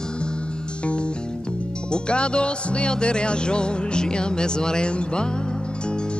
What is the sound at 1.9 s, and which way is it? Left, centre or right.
Music, left.